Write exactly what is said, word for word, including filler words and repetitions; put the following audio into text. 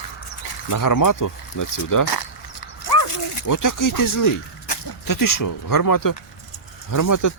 На гармату на цю, да? Отакий ти злий. Та ти що, гармата. Гармата.